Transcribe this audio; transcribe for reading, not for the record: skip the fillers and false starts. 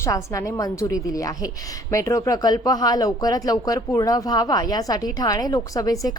शासनाने मंजुरी दिली आहे. मेट्रो प्रकल्प हा लवकरात लवकर पूर्ण व्हावा यासाठी ठाणे लोकसभेचे.